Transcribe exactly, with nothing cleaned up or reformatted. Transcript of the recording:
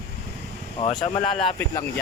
O, sa malalapit lang dyan.